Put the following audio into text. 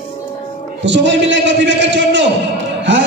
তো সবাই মিলে একবার বিবেকের জন্য। হ্যাঁ।